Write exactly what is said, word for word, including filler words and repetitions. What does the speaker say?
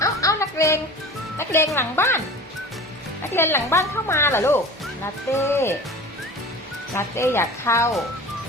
เอาเอานักเลงนักเลงหลังบ้าน นักเลงหลังบ้านเข้ามาเหรอลูก ลาเต้ ลาเต้อยากเข้า